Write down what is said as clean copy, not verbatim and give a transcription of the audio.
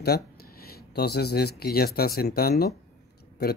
Entonces es que ya está sentando, pero.